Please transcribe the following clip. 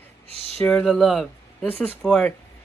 Share the love. This is for